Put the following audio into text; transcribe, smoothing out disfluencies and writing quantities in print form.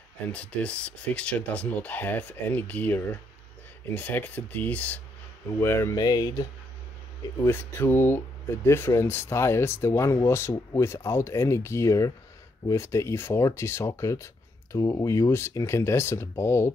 And this fixture does not have any gear. In fact, these were made with two different styles. The one was without any gear, with the E40 socket to use incandescent bulb.